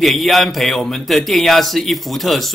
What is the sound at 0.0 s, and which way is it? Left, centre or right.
A man's voice, centre.